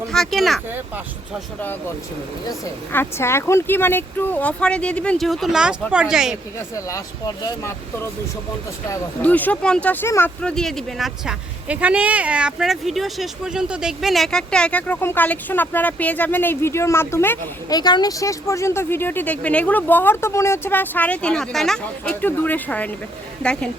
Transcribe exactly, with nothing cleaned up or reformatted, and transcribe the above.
থাকে না। পাঁচশো ছশো টাকা গজ ছিল, ঠিক আছে? আচ্ছা, এখন কি মানে একটু অফারে দিয়ে দিবেন যেহেতু লাস্ট পর্যায়ে? ঠিক আছে, লাস্ট পর্যায়ে মাত্র দুশো পঞ্চাশ টাকা গজ। দুইশো পঞ্চাশে মাত্র দিয়ে দিবেন। আচ্ছা, এখানে আহ, আপনারা ভিডিও শেষ পর্যন্ত দেখবেন, এক একটা এক এক রকম কালেকশন আপনারা পেয়ে যাবেন এই ভিডিওর মাধ্যমে। এই কারণে শেষ পর্যন্ত ভিডিওটি দেখবেন। এগুলো বহর তো মনে হচ্ছে বা সাড়ে তিন হাত, তাই না? একটু দূরে সরে নেবেন। দেখেন।